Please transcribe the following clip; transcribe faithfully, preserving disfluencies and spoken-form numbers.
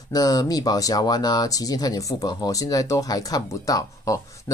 那秘宝峡湾啊、奇境探险副本吼，现在都还看不到哦。那。